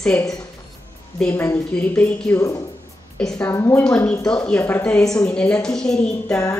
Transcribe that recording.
Set de manicure y pedicure. Está muy bonito y aparte de eso viene la tijerita,